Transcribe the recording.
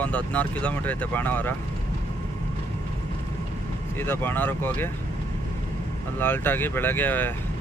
ಒಂದು 16 ಕಿಲೋಮೀಟ್ರ್ ಐತೆ ಬಾಣಾವರ. ಸೀದಾ ಬಾಣಾವರಕ್ಕೆ ಹೋಗಿ ಅಲ್ಲಿ ಹಾಲ್ಟಾಗಿ ಬೆಳಗ್ಗೆ.